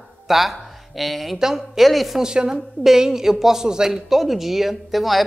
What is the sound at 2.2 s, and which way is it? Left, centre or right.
A woman's voice, centre.